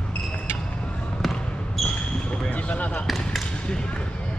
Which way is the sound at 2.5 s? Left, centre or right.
Left.